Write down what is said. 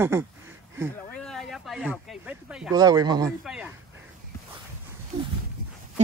La voy a dar allá para allá, ok. Vete para allá. Go that way, mama. Vete para allá.